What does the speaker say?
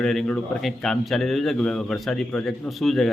Ring road ઉપર કંઈક કામ ચાલી રહ્યું છે વરસાદી પ્રોજેક્ટનું, શું છે?